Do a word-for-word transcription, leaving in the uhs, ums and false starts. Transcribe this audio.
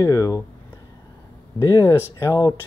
This L two.